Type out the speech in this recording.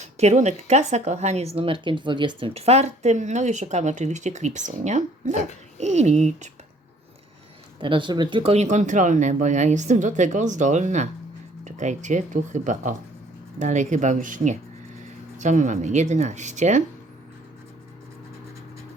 Kierunek kasa, kochani, z numerkiem 24. No i szukamy oczywiście klipsu, nie? No Tak. i liczb. Teraz, żeby tylko niekontrolne, bo ja jestem do tego zdolna. Czekajcie, tu chyba, o, dalej chyba już nie. Co my mamy? 11.